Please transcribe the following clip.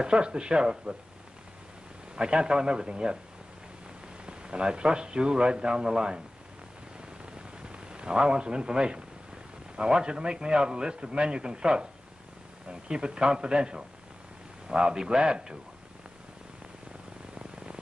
I trust the sheriff, but I can't tell him everything yet. And I trust you right down the line. Now, I want some information. I want you to make me out a list of men you can trust and keep it confidential. Well, I'll be glad to.